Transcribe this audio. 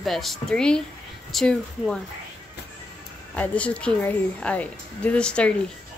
Best. 3, 2, 1. Alright, this is King right here. Alright, do this 30.